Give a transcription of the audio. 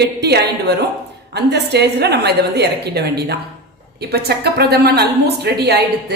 கெட்டி ஆயிண்டு வரும். அந்த ஸ்டேஜில் நம்ம இதை வந்து இறக்கிட வேண்டியதான். இப்போ சக்க பிரதமன் ஆல்மோஸ்ட் ரெடி ஆயிடுத்து.